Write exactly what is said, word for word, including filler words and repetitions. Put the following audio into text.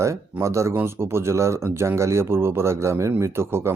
মাদারগঞ্জ উপজেলার জাঙ্গালিয়া পূর্বপাড়া গ্রামের মৃত খোকা।